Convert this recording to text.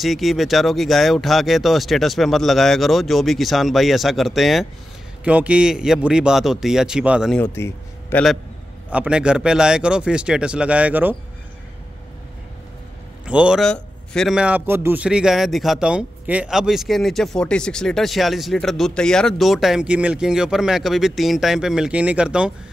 किसी की बेचारों की गाय उठा के तो स्टेटस पे मत लगाया करो, जो भी किसान भाई ऐसा करते हैं, क्योंकि ये बुरी बात होती है, अच्छी बात नहीं होती। पहले अपने घर पे लाया करो, फिर स्टेटस लगाया करो। और फिर मैं आपको दूसरी गायें दिखाता हूँ कि अब इसके नीचे 46 लीटर, 46 लीटर दूध तैयार है, 2 टाइम की मिल्किंग के ऊपर। मैं कभी भी 3 टाइम पे मिल्किंग नहीं करता हूँ।